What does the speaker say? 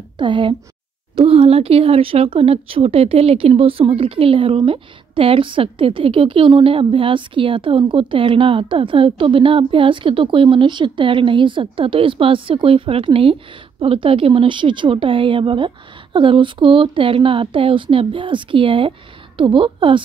है। तो हालांकि हर्ष और कनक छोटे थे, लेकिन वो समुद्र की लहरों में तैर सकते थे क्योंकि उन्होंने अभ्यास किया था, उनको तैरना आता था। तो बिना अभ्यास के तो कोई मनुष्य तैर नहीं सकता। तो इस बात से कोई फ़र्क नहीं पड़ता कि मनुष्य छोटा है या बड़ा, अगर उसको तैरना आता है, उसने अभ्यास किया है तो वो।